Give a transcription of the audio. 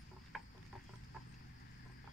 (no speech)